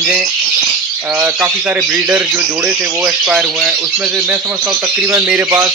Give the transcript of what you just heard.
काफ़ी सारे ब्रीडर जो जोड़े थे वो एक्सपायर हुए हैं। उसमें से मैं समझता हूँ तकरीबन मेरे पास।